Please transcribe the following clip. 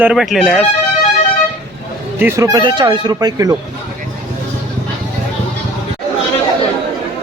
दर भेटलेले आहे आज 30 रुपये ते 40 रुपये किलो.